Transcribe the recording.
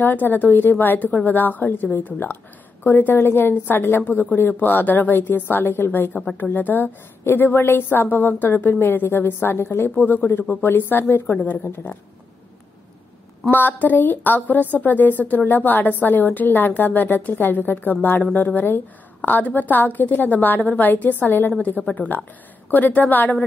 தனது உயிரை மாய்த்துக் கொள்வதாக எழுதி வைத்துள்ளார். குறித்த இளைஞரின் சடலம் புதுக்குடியிருப்பு ஆதார வைத்தியசாலையில் வைக்கப்பட்டுள்ளது. இதுவேளை சம்பவம் தொடர்பில் மேலதிக விசாரணைகளை புதுக்குடியிருப்பு போலீசார் மேற்கொண்டு வருகின்றனர். மாத்தறை அகுரச பிரதேசத்தில் உள்ள பாடசாலை ஒன்றில் 4ஆம் வருடத்தில் கல்வி கற்கும் மாணவன் ஒருவரை அதிபர் தாக்கியதில் அந்த மாணவர் வைத்தியசாலையில் அனுமதிக்கப்பட்டுள்ளார். குறித்த மாணவர்.